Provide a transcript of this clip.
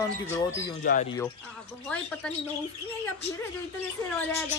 उनकी ग्रोथ ही यूं जा रही हो। हाँ, वही पता नहीं नोच है या फिर है जो इतने से रह गए।